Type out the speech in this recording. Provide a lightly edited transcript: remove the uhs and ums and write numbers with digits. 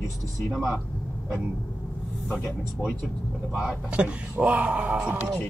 Used to seeing him at, and they're getting exploited at the back. I think could be changed.